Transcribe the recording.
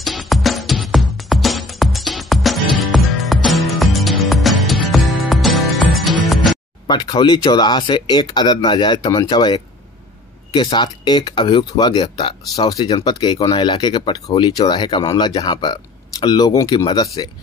पटखौली चौराहा से एक अदद नाजायज तमंचा व एक के साथ एक अभियुक्त हुआ गिरफ्तार। श्रावस्ती जनपद के इकोना इलाके के पटखौली चौराहे का मामला, जहां पर लोगों की मदद से